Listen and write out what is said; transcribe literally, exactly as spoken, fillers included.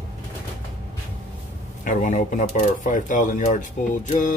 I want to open up our five thousand yard spool just